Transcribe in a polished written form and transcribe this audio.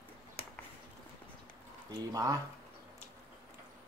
ตีมา